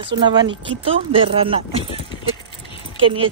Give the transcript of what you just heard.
Es un abaniquito de rana que ni